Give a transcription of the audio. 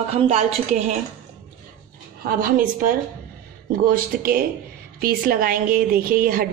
हम डाल चुके हैं। अब हम इस पर गोश्त के पीस लगाएंगे। देखिए ये हड्डी।